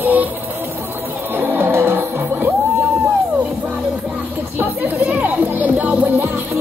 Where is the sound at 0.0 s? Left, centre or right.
Right.